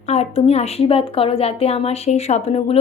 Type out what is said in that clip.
আর তুমি আশীর্বাদ করো যাতে আমার সেই স্বপ্নগুলো।